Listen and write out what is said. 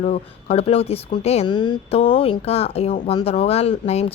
కడుపులోకి తీసుకుంటే ఎంతో ఇంకా 100 రోగాలు నయం.